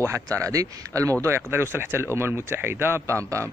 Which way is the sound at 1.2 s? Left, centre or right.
Right.